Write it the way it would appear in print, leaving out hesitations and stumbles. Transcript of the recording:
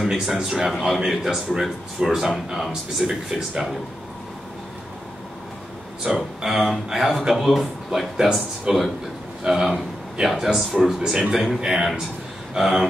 Make sense to have an automated test for it for some specific fixed value. So I have a couple of like tests, or like, tests for the same thing, and